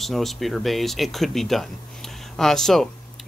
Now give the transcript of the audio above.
Snowspeeder bays. It could be done. So.